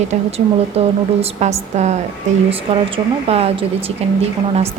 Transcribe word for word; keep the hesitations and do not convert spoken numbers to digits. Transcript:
এটা হচ্ছে মূলত নুডলস পাস্তাতে ইউজ করার জন্য, বা যদি চিকেন দিয়ে কোনো নাস্তা।